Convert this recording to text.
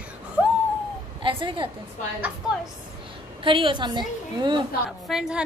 ऐसे दिखाते हैं। Of course. खड़ी हो सामने। फ्रेंड्स।